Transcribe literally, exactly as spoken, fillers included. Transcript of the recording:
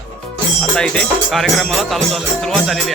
आता इथे कार्यक्रमाला चालू झालं, सुरुवात झालेली आहे.